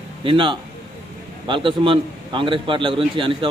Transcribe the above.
నిన్న బాల్క సుమన్ కాంగ్రెస్ పార్టీల గురించి అనుచిత.